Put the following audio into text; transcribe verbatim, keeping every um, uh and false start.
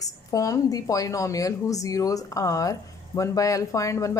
Form the polynomial whose zeros are one by alpha and one by.